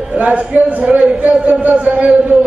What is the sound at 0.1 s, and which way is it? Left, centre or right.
A man's voice, right.